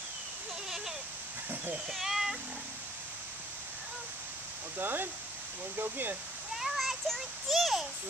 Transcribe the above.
All done? You want to go again? Now I do this.